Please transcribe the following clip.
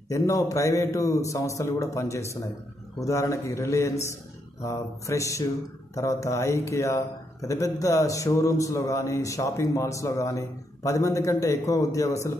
ఎన్నో ప్రైవేటు సంస్థలు కూడా పనిచేస్తున్నాయి. ఉదాహరణకి రిలయన్స్ ఫ్రెష్, తర్వాత ఐకియా, పెద్ద పెద్ద షోరూమ్స్లో కానీ షాపింగ్ మాల్స్లో కానీ 10 మంది కంటే ఎక్కువ ఉద్యోగస్తులు.